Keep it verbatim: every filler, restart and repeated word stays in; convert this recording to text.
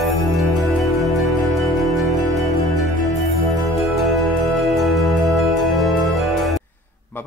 Bye.